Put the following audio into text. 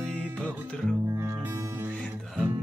По утру. Там.